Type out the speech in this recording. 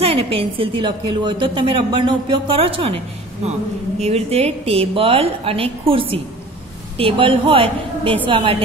થાય ને, પેન્સિલથી લખેલું હોય તો તમે રબરનો ઉપયોગ કરો છો ને? હા, એવી રીતે ટેબલ અને ખુરશી. ટેબલ હોય બેસવા માટે.